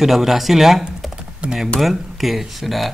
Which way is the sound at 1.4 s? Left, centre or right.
Right.